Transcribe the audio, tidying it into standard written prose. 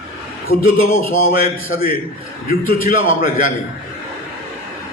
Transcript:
ক্ষুদ্রতম সমবায়ের সাথে যুক্ত ছিলাম, আমরা জানি।